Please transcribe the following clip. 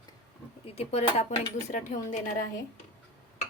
इथे परत आपण एक दुसरा ठेवून देणार आहे.